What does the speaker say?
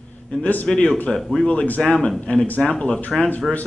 In this video clip, we will examine an example of transverse